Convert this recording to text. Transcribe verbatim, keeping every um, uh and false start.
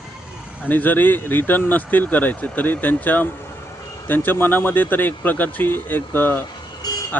आणि जरी रिटर्न नसतील करायचे तरी त्यांच्या त्यांच्या मनामध्ये तर एक प्रकारची एक.